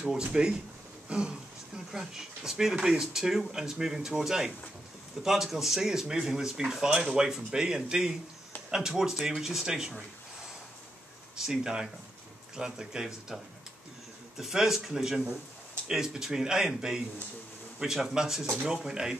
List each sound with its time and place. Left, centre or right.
0.1 s speech: centre
1.9 s speech: centre
11.3 s speech: centre